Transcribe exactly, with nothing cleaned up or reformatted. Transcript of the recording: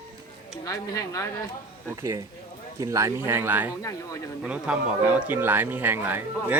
กินไรไม่แห้งไรเลย โอเค กินหลายมีแหงหลาย ของย่างอยู่อ่อน มนุษย์ทำบอกแล้วว่ากินหลายมีแหงหลายเหลือ